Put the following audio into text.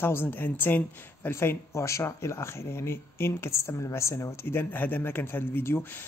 2010، 2010 إلى اخره. يعني in كتستعمل مع السنوات. إذا هذا ما كان في هذا الفيديو.